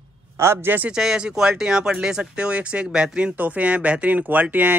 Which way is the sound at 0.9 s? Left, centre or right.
Centre.